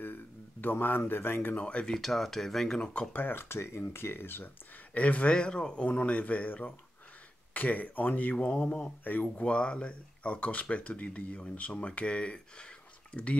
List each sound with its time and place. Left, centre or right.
0.0 s a sound: left
1.5 s speech: left
2.0 s speech: centre
3.1 s speech: left
3.5 s speech: left
4.9 s speech: left
5.3 s speech: centre
9.0 s speech: left
9.4 s speech: left